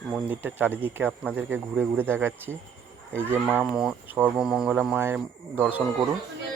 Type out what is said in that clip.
মন্দিরটা চারিদিকে আপনাদেরকে ঘুরে ঘুরে দেখাচ্ছি। এই যে মা সর্বমঙ্গলা মায়ের দর্শন করুন।